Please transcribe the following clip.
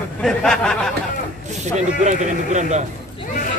Ceken dukuran, ceken dukuran, Bang.